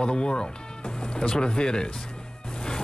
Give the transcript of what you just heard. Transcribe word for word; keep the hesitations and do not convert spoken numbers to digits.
Or the world. That's what a theater is.